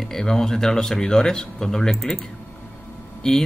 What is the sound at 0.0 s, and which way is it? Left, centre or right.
Speech, centre.